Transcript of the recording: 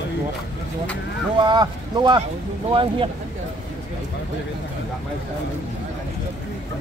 Noah, Noah, Noah, here.